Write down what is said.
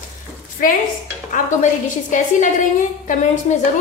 Friends, आपको मेरी dishes कैसी लग रही हैं कमेंट्स में ज़रूर।